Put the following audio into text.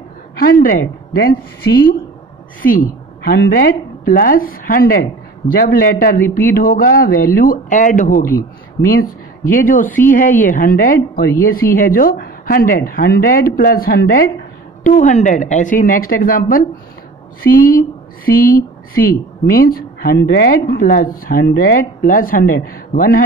100। Then C C, 100 plus 100। जब letter repeat होगा value add होगी। मीन्स ये जो C है ये 100 और ये C है जो 100, 100 प्लस 100 200। ऐसे ही next example C C C means 100 plus 100 plus 100, 100।